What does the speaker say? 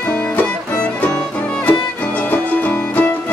(no speech)